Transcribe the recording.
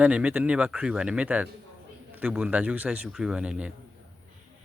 န့ၣ် မ့ၢ်တန့ၢ်ဘၣ်ခရံာ်ဘၣ်န့ၣ် မ့ၢ်တသုးဘူးနသးဆူကစၢ်ယ့ၣ်ၡူးခရံာ်ဘၣ်န့ၣ်န့ၣ်